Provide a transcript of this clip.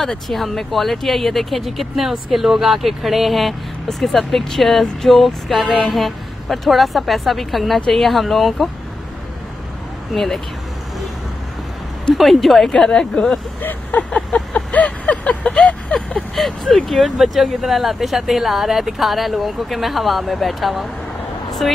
अच्छी हम में क्वालिटी है। ये देखें जी कितने उसके लोग आके खड़े हैं, उसके साथ पिक्चर्स जोक्स कर रहे हैं, पर थोड़ा सा पैसा भी खंगना चाहिए हम लोगों को। ये देखें वो एंजॉय कर रहा है, सो क्यूट, बच्चों की तरह लाते शाते हिला रहा है, दिखा रहा है लोगों को कि मैं हवा में बैठा हुआ हूँ।